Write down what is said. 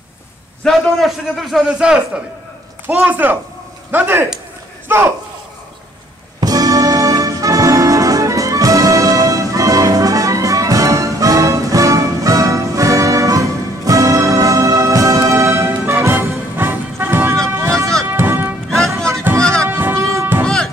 Za donošenje državne zastave. Pozdrav! Na desno! Stupi na pozor! Vježbani korak ustupaj!